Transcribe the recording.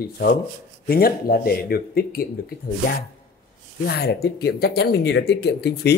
Sớm. Thứ nhất là để được tiết kiệm được cái thời gian. Thứ hai là tiết kiệm, chắc chắn mình nghĩ là tiết kiệm kinh phí.